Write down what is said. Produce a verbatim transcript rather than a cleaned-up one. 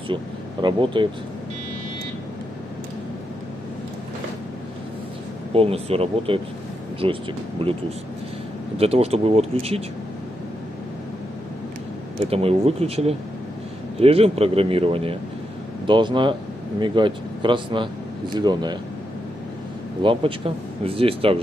Работает, полностью работает джойстик Bluetooth. Для того, чтобы его отключить, это мы его выключили. Режим программирования. Должна мигать красно-зеленая лампочка. Здесь также.